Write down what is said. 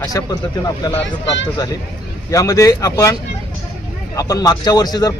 अशा पद्धतीनं आपल्याला अर्ज प्राप्त झाले. यामध्ये आपण मागच्या वर्षी जर